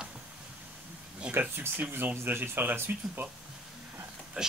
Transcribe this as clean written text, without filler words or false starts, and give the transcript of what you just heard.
En cas de succès, vous envisagez de faire la suite ou pas?